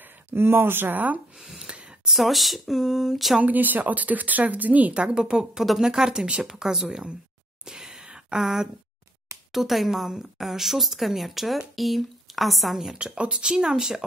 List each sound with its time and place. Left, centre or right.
0.3 s speech: right
0.9 s speech: right
1.5 s gasp: centre
2.0 s speech: centre
3.4 s speech: right
4.9 s speech: centre
6.5 s speech: centre
7.6 s a sound: centre
9.5 s speech: centre
12.9 s speech: right